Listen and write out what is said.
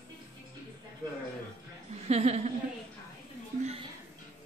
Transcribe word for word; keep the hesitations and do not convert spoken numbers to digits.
Okay.